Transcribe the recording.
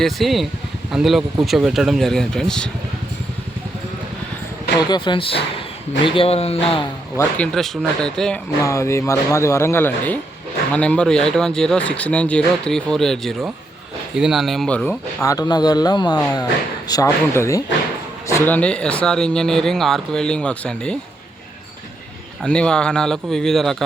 చేసి అందులో కూర్చోబెట్టడం జరిగింది friends. Okay friends, మీకు ఎవరైనా వర్క్ ఇంట్రెస్ట్ ఉన్నట్టయితే మాది వరంగల్ అండి. మా నెంబరు 8106903480. ఇది నా నెంబరు. ఆటోనగర్లో మా షాప్ ఉంటుంది. చూడండి, SR engineering arc welding works అండి. అన్ని వాహనాలకు వివిధ రకాల.